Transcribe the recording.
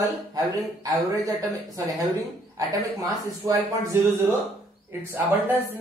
Having average atomic, sorry, having atomic mass is 12.00. Its abundance in